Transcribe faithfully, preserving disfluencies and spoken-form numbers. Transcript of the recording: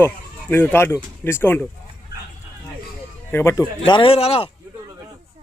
నీకు card discount. ఇక పట్టు, రారా రారా.